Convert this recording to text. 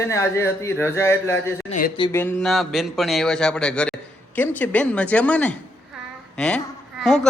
ને આજે હતી રજા, એટલે આજે છે ને હેતીબેનના બેનપણી આવ્યા છે આપણે ઘરે. કેમ છે બેન, મજામાં ને? હે, શું?